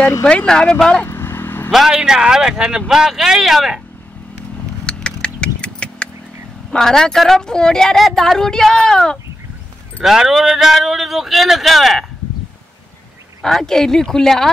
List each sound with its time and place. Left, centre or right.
0.2 s a woman's voice: centre
1.0 s vehicle: left
1.7 s speech: centre
4.8 s vehicle: centre
6.7 s a woman's voice: centre
10.0 s speech: centre
13.4 s speech: centre